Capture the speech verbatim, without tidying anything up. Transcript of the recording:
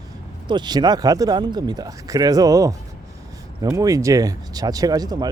또 지나가더라는 겁니다. 그래서 너무 이제 자책하지도 말고.